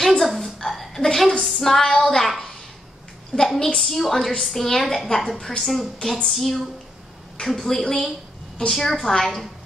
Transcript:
The kind of smile that makes you understand that the person gets you completely. And she replied,